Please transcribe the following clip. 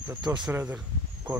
Da to srede.